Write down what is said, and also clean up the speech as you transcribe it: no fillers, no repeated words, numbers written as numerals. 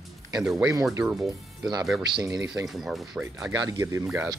And they're way more durable than I've ever seen anything from Harbor Freight. I got to give them guys